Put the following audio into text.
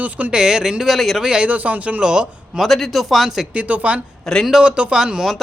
చూసుకుంటే 2025 సంవత్సరంలో మొదటి తుఫాన్ శక్తి తుఫాన్, రెండవ తుఫాన్ మోంథా.